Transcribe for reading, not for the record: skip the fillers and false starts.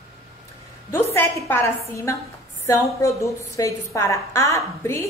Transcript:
Do 7 para cima, são produtos feitos para abrir